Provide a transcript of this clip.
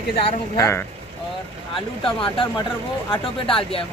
के जा रहा हूँ घर। हाँ। और आलू टमाटर मटर वो ऑटो पे डाल दिया है।